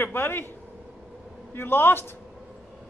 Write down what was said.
Buddy. You lost?